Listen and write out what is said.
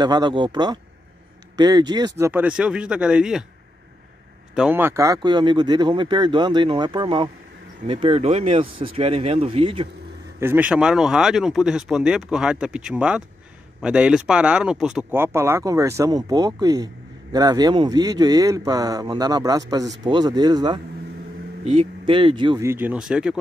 Levado a GoPro. Perdi isso, desapareceu o vídeo da galeria. Então o macaco e o amigo dele vão me perdoando aí, não é por mal. Me perdoe mesmo, se vocês estiverem vendo o vídeo. Eles me chamaram no rádio, não pude responder porque o rádio tá pitimbado. Mas daí eles pararam no posto Copa lá, conversamos um pouco e gravemos um vídeo ele para mandar um abraço para as esposas deles lá. E perdi o vídeo, não sei o que aconteceu.